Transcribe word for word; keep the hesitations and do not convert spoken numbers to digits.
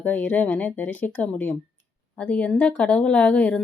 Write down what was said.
இறைவனை தரிசிக்க முடியும். அது எந்த கடவுளாக.